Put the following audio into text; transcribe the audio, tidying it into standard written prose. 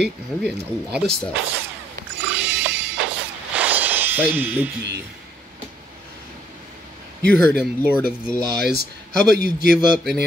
We're getting a lot of stuff. Fighting Loki. You heard him, Lord of the Lies. How about you give up and